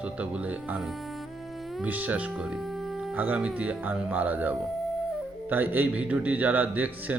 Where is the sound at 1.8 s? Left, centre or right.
Right.